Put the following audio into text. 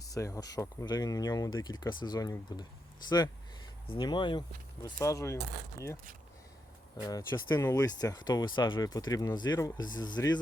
Цей горшок. Вже він в ньому декілька сезонів буде. Все, знімаю, висаджую і частину листя, хто висаджує, потрібно зрізати.